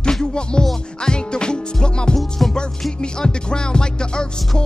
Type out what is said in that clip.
Do you want more? I ain't the roots, but my boots from birth keep me underground like the earth's core.